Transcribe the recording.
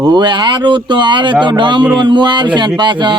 હવે હારું તો આવે તો ડોમરો ને મુ આવશે ને પાછા.